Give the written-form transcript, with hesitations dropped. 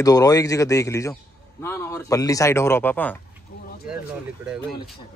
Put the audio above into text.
दो रहो एक जगह देख लीजो। ना, और पल्ली साइड हो रहा पापा।